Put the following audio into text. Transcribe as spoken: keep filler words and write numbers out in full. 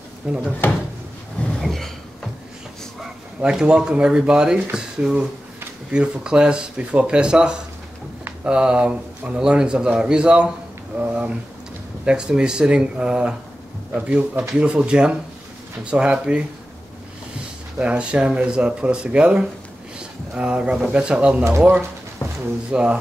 No, no, don't. I'd like to welcome everybody to a beautiful class before Pesach um, on the learnings of the Arizal. Um, next to me is sitting uh, a, be- a beautiful gem. I'm so happy that Hashem has uh, put us together. Uh, Rabbi Betzalel Naor, who's uh,